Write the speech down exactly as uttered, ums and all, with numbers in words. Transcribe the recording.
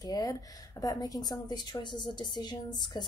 Scared about making some of these choices or decisions, 'cause